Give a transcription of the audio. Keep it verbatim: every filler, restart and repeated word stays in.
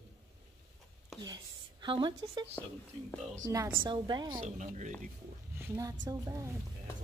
Yes. How much is it? Seventeen thousand. Not so bad. Seven hundred eighty-four. Not so bad.